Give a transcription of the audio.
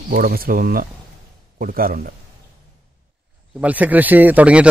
Board മിശ്രിതം കൊടുക്കാറുണ്ട്. മത്സ്യകൃഷി തുടങ്ങിയിട്ട്